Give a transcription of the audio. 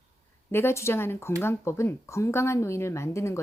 내가 주장하는 건강법은 건강한 노인을 만드는